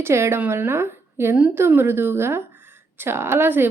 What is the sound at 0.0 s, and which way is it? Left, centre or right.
A woman's voice, right.